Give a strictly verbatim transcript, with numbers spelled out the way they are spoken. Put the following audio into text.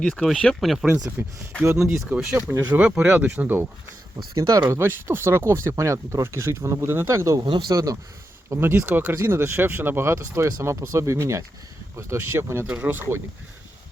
Дискове зчеплення, в принципі, і однодискове зчеплення живе порядочно довго. Ось в кентаврах, бачите, то в сороковці, понятно, трошки жити воно буде не так довго, але все одно. Однодискова корзина дешевше набагато стоїть сама по собі міняти. Бо то зчеплення, то ж розходник.